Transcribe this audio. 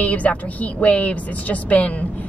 Waves after heat waves. It's just been